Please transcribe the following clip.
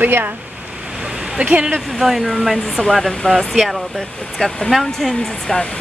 But yeah, the Canada Pavilion reminds us a lot of Seattle. It's got the mountains, it's got